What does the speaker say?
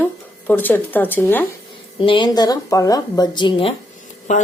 பொரிச்சு எடுத்தாச்சுங்க. நேந்திரம் பழ பஜ்ஜிங்க.